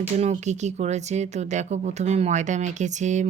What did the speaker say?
জন্য ও কী কী করেছে। তো দেখো, প্রথমে ময়দা মেখেছে।